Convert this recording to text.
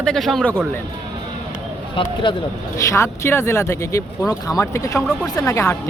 থেকে সংগ্রহ করলেন? সাতক্ষীরা জেলা থেকে। সাতক্ষীরা জেলা থেকে। কি কোনো খামার থেকে সংগ্রহ করছেন নাকি হাট?